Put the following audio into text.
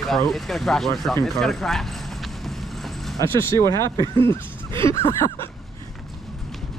It's gonna crash. It's gonna crash. Let's just see what happens.